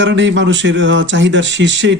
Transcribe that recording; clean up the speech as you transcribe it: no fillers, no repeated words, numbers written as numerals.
কারণেই মানুষের চাহিদার শীর্ষে।